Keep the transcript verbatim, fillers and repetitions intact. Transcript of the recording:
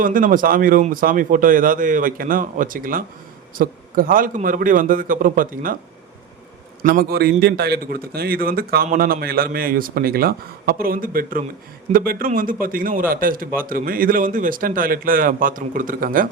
வந்து நம்ம சாமி ரூம், சாமி ஃபோட்டோ ஏதாவது வைக்கணும்னா வச்சுக்கலாம். ஸோ ஹாலுக்கு மறுபடியும் வந்ததுக்கப்புறம் பார்த்தீங்கன்னா நமக்கு ஒரு இந்தியன் டாய்லெட் கொடுத்துருக்காங்க. இது வந்து காமனாக நம்ம எல்லாருமே யூஸ் பண்ணிக்கலாம். அப்புறம் வந்து பெட்ரூம். இந்த பெட்ரூம் வந்து பார்த்தீங்கன்னா ஒரு அட்டாச்சு பாத்ரூமு. இதில் வந்து வெஸ்டர்ன் டாய்லெட்டில் பாத்ரூம் கொடுத்துருக்காங்க.